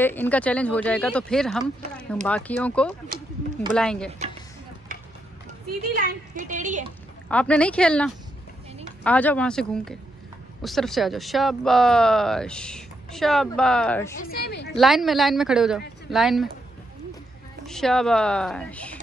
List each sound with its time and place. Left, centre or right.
0.0 s speech: centre
5.9 s a woman's voice: right
7.2 s speech: centre
14.2 s a woman's voice: left
14.8 s speech: centre
17.6 s speech: centre